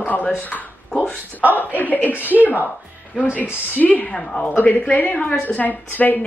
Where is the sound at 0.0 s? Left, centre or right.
Left.